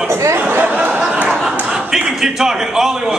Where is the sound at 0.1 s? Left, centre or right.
Right.